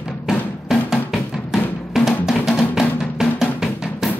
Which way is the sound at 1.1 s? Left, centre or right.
Centre.